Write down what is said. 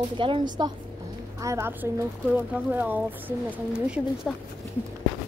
All together and stuff. I have absolutely no clue what I'm talking about. All I've seen is on YouTube and stuff.